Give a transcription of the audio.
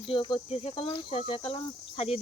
Video করতেছে কালাম, শেষে কালাম ছাড়িয়ে।